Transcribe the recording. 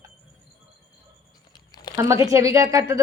അമ്മക്ക് ചെവി കേൾക്കാത്തത്.